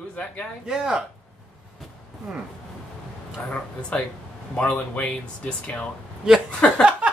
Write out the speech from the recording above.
Who's that guy? Yeah. I don't. It's like Marlon Wayans discount. Yeah.